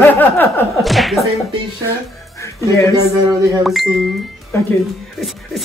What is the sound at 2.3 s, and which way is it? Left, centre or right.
Speech, centre.